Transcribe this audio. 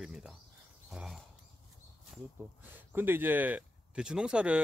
입니다. 아, 이것도. 근데 이제 대추 농사를.